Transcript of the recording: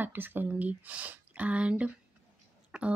Practice करूँगी। And.